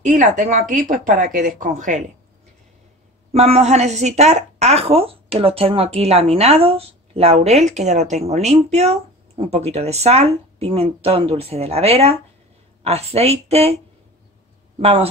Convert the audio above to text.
Y la tengo aquí pues para que descongele. Vamos a necesitar ajos, que los tengo aquí laminados, laurel, que ya lo tengo limpio, un poquito de sal, pimentón dulce de la Vera, aceite. Vamos